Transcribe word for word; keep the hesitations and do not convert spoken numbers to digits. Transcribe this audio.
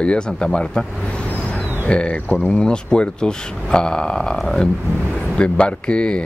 Bahía de Santa Marta, eh, con unos puertos a, de embarque.